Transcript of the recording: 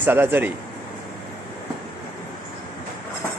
在这里。